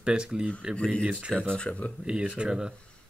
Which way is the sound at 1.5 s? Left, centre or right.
Centre.